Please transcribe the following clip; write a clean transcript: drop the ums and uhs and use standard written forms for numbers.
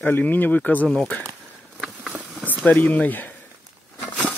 Алюминиевый казанок. Старинный.